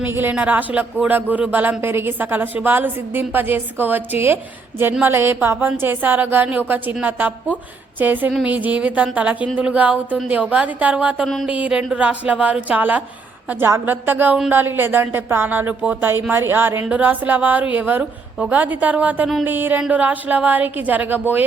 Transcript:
మిగిలిన రాశులకు కూడా గురు బలం పెరిగి సకల శుభాలు సిద్ధింపజేసుకోవచ్చు. ఏ జన్మలో ఏ పాపం చేశారో కానీ ఒక చిన్న తప్పు చేసిన మీ జీవితం తలకిందులుగా అవుతుంది. ఉగాది తర్వాత నుండి ఈ రెండు రాశుల వారు చాలా జాగ్రత్తగా ఉండాలి, లేదంటే ప్రాణాలు పోతాయి. మరి ఆ రెండు రాశుల వారు ఎవరు? ఉగాది తర్వాత నుండి ఈ రెండు రాశుల వారికి జరగబోయే